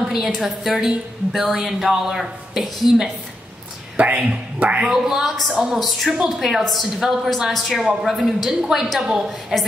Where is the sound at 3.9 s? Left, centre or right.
Right.